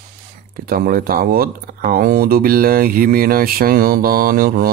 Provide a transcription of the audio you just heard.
Kita mulai ta'awudz. A'udzu billahi minasyaitonir.